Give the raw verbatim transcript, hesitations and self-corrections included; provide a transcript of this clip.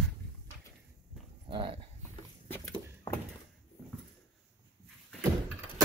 All right.